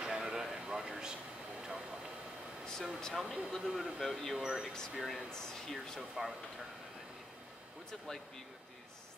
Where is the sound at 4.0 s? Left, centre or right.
Centre.